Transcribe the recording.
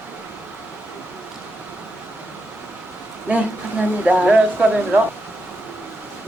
네, 감사합니다. 네, 축하드립니다.